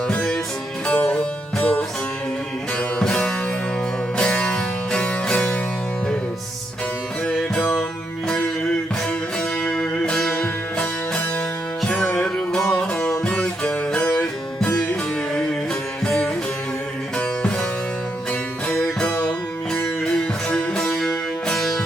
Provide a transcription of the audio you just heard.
Re, si, do, do, si, la. Eskime gam yükü kervanı geldi. Yine gam yükü.